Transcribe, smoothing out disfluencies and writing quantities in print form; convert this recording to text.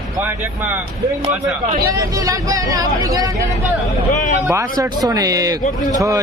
62 એકમાં. 6201, 6.